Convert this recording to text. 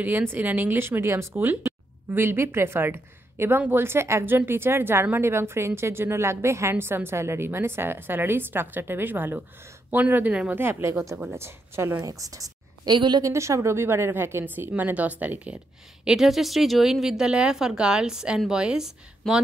In an English medium school will be preferred. এবং বলছে একজন টিচার জার্মান এবং ফ্রেঞ্চের জন্য লাগবে, হ্যান্ডসাম স্যালারি, মানে স্যালারি স্ট্রাকচারটা বেশ ভালো। 15 দিনের মধ্যে অ্যাপ্লাই করতে বলেছে। চলো নেক্সট। এইগুলো কিন্তু সব রবিবারের ভ্যাকেন্সি, মানে 10 তারিখের। এটা হচ্ছে শ্রী জৈন বিদ্যালয় for girls and boys.